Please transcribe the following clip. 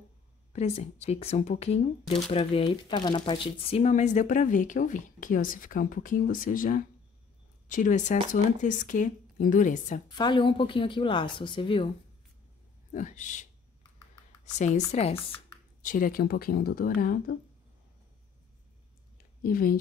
Presente. Fixa um pouquinho, deu pra ver aí, tava na parte de cima, mas deu pra ver que eu vi. Aqui, ó, se ficar um pouquinho, você já tira o excesso antes que endureça. Falhou um pouquinho aqui o laço, você viu? Oxi. Sem estresse. Tira aqui um pouquinho do dourado. E vem.